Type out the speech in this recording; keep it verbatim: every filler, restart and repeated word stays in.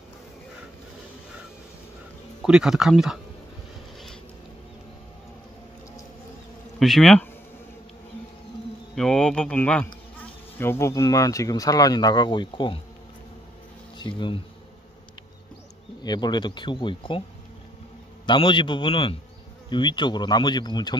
꿀이 가득합니다. 보시면 요 부분만 요 부분만 지금 산란이 나가고 있고, 지금 애벌레도 키우고 있고, 나머지 부분은 요 위쪽으로 나머지 부분 전부.